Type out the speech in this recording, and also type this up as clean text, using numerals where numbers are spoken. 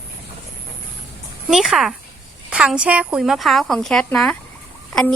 นี่ค่ะ ถังแช่ขุยมะพร้าวของแคทนะ อัน